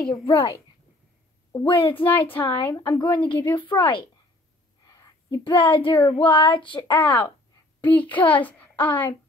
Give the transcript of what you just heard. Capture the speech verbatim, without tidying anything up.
You're right. When it's nighttime, I'm going to give you a fright. You better watch out, because I'm